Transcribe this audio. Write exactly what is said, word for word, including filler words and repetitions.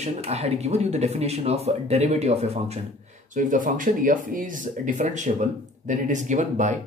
I had given you the definition of derivative of a function. So if the function f is differentiable, then it is given by